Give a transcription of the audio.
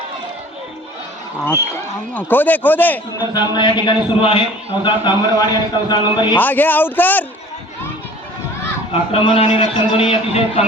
खो दे, खो दे. सुंदर सामना या ठिकाणी सुरू आहे. कौसाळ तांबडवाडी आणि कौसाळ नंबर 1. हा, घे, आउट कर. आक्रमण आणि रक्षण दोन्ही अतिशय.